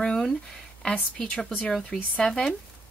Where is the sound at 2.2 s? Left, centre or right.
Left.